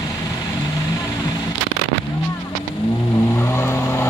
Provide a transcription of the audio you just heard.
(no speech)